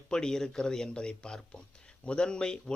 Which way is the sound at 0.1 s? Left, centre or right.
Centre.